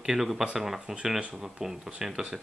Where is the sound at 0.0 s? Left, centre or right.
Centre.